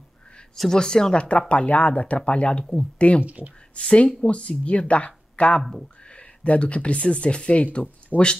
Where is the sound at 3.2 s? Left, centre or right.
Right.